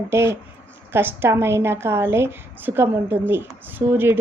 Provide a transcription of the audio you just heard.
అంటే కష్టమైన కాలే సుఖముంటుంది. సూర్యుడు.